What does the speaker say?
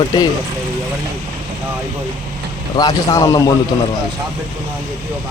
రాక్షసానందం పొందుతున్నారు వాళ్ళు.